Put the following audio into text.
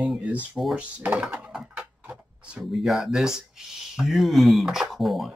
Is for sale. So we got this huge coin.